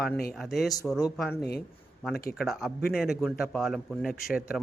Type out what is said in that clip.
అదే స్వరూపాన్ని మనకి ఇక్కడ అబ్బినేని గుంటపాలెం పుణ్యక్షేత్రం.